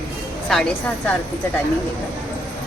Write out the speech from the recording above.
6:30चा आरतीचं टायमिंग आहे का?